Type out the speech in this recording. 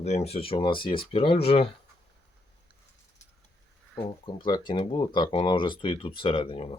Дивимося, чи у нас є спіраль вже. О, в комплекті не було. Так, вона вже стоїть тут всередині у нас.